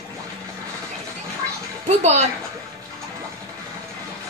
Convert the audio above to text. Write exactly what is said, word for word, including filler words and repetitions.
Bye-bye.